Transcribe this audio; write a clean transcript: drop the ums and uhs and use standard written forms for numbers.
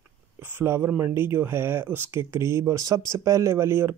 Flower मंडी जो है उसके करीब और सबसे पहले वाली और।